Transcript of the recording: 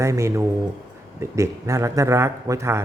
ได้เมนูเด็กๆน่ารักน่ารักไว้ทาน